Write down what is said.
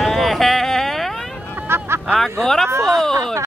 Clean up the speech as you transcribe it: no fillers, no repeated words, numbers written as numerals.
É. Agora foi.